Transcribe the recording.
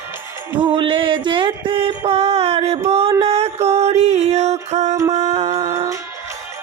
ভুলে যেতে পারবো না, করিও ক্ষমা।